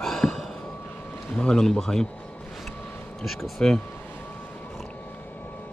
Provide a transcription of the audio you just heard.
מה רע לנו בחיים? יש קפה.